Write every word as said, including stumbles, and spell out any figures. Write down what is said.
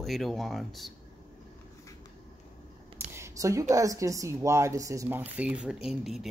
Eight of Wands. So you guys can see why this is my favorite indie deck.